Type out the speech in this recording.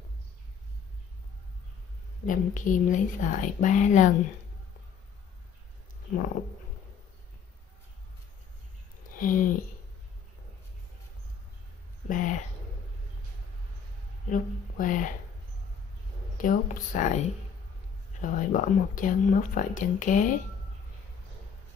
Đâm kim lấy sợi 3 lần. 1, 2, 3. Rút qua, chốt sợi, rồi bỏ một chân móc vào chân kế.